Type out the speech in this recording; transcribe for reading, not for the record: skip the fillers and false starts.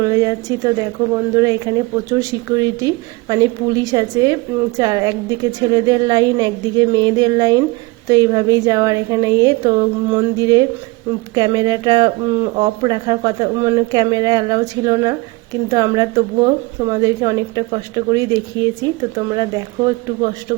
চলে যাচ্ছি। তো দেখো বন্ধুরা, এখানে প্রচুর সিকিউরিটি, মানে পুলিশ আছে। একদিকে ছেলেদের লাইন, একদিকে মেয়েদের লাইন। তো এইভাবেই যাওয়ার এখানে ইয়ে। তো মন্দিরে ক্যামেরাটা অফ রাখার কথা, মানে ক্যামেরা অ্যালাউ ছিল না, কিন্তু আমরা তবুও তোমাদেরকে অনেকটা কষ্ট করেই দেখিয়েছি। তো তোমরা দেখো একটু কষ্ট।